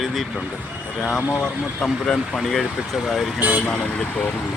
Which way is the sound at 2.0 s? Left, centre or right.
Centre.